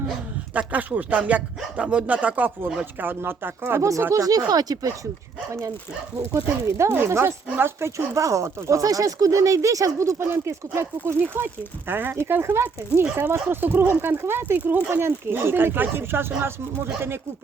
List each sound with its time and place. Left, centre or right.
0.5 s speech: right
3.0 s speech: right
4.1 s speech: right
5.5 s speech: right
11.9 s speech: right